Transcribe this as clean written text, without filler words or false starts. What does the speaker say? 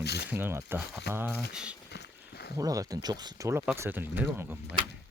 이제 생각났다. 아씨, 올라갈 땐 졸라 빡세더니 내려오는 건 뭐야.